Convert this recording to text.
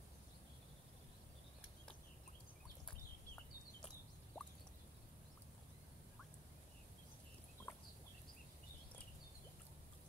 (no speech)